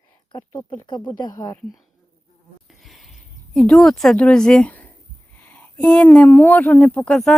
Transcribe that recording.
Картопелька буде гарна. Йду оце, друзі, і не можу не показати.